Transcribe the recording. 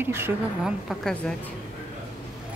Решила вам показать.